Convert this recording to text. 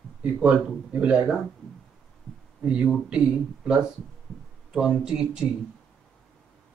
Equal to ये हो जाएगा ut plus 20t।